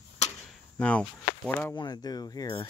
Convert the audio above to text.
Now, what I want to do here